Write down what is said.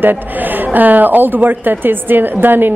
That all the work that is done in